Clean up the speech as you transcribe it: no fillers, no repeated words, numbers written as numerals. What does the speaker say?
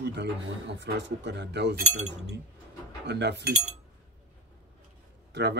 Dans le monde, en France, au Canada, aux États-Unis, en Afrique. Travaille.